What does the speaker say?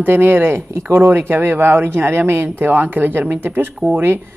Mantenere i colori che aveva originariamente o anche leggermente più scuri.